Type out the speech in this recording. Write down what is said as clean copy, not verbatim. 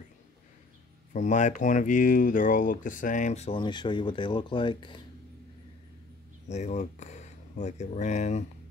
From my point of view, they all look the same, so let me show you what they look like. They look like it ran.